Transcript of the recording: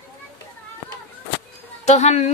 तो हम।